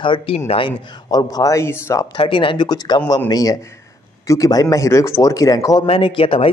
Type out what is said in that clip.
39। और भाई साहब 39 भी कुछ कम वम नहीं है, क्योंकि भाई मैं हीरोइक 4 की रैंक हूँ और मैंने किया था भाई।